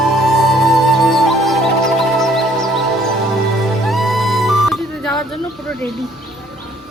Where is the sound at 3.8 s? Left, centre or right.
Centre.